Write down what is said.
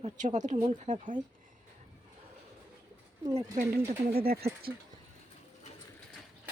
পারছো কতটা মন খারাপ হয়। দেখো প্যান্ডেলটা তোমাদের দেখাচ্ছি।